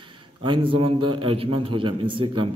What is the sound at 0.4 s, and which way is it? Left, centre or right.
A man's voice, right.